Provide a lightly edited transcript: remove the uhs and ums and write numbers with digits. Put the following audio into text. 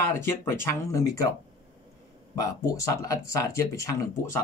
រជាតិប្រឆាំងនឹងមីក្រូប បាទ ពួកសត្វល្អិត សារជាតិប្រឆាំងនឹងពួកសត្វ។